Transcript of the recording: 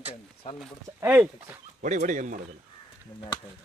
ಹೊಡಿ ಹೊಡಿ, ಏನು ಮಾಡೋದಿಲ್ಲ.